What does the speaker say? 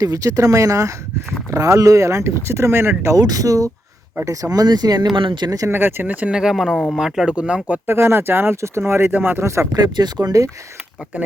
విచిత్రమైన రాళ్ళు, ఎలాంటి విచిత్రమైన డౌట్స్, వాటికి సంబంధించినవన్నీ మనం చిన్న చిన్నగా మనం మాట్లాడుకుందాం. కొత్తగా నా ఛానల్ చూస్తున్న వారైతే మాత్రం సబ్స్క్రైబ్ చేసుకోండి. పక్కనే.